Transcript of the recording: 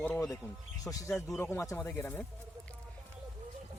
বড় বড় দেখুন, সর্ষে চাষ দু রকম আছে আমাদের গ্রামে।